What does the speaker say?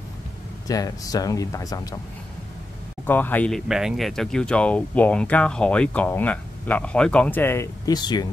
即係上年大三針。個系列名嘅就叫做皇家海港啊！嗱，海港即係啲船。